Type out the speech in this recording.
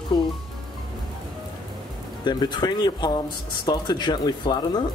Then between your palms, start to gently flatten it.